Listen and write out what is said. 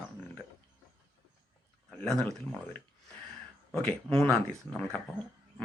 ഉണ്ട്, നല്ല നീളത്തിൽ മുള വരും. ഓക്കെ, മൂന്നാം ദിവസം നമുക്കപ്പോൾ.